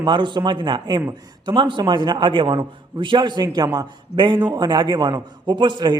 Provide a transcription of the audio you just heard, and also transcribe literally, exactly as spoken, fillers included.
મારુ સમાજના એમ તમામ સમાજના આગેવાનો વિશાળ સંખ્યામાં બહેનો અને આગેવાનો ઉપસ્થિત રહી.